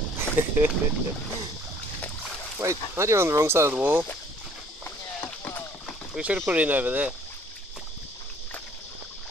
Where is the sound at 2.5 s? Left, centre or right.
Right.